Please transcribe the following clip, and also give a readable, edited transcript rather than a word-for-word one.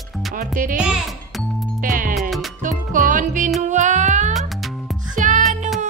और तेरे 10। तो कौन विन हुआ? शानू।